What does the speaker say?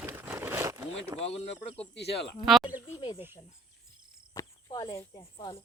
Moment బాగున్నప్పుడు కొప్పు తీసేయాల. బియ్యం వేసేసాను. పాలు వేస్తే పాలు.